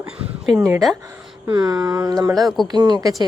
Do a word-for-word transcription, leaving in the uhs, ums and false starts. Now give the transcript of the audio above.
പിന്നീട് നമ്മൾ കുക്കിങ്ങൊക്കെ ചെയ്ത്.